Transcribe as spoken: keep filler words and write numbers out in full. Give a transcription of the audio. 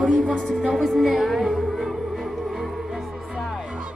Wants to know his name.